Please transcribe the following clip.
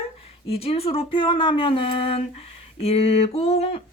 이진수로 표현하면은 10.